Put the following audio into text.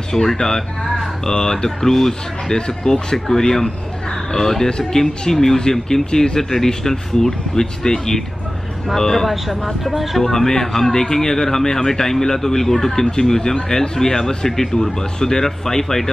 Seoul Tower, the cruise, there's a Coke's Aquarium, there's a kimchi museum. Kimchi is a traditional food which they eat. मातृभाषा, मातृभाषा। तो हम देखेंगे, अगर हमें time मिला तो we'll go to kimchi museum, else we have a city tour bus. So there are 5 items.